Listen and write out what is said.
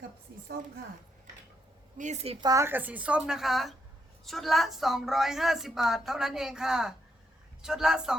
กับสีส้มค่ะ มีสีฟ้ากับสีส้มนะคะ ชุดละ 250 บาทเท่านั้นเองค่ะ ชุดละ